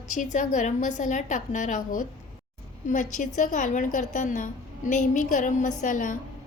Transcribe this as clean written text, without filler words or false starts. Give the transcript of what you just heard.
मच्छीचा गरम मसाला टाकणार आहोत. मच्छीचं कालवण करताना नेहमी गरम मसाला.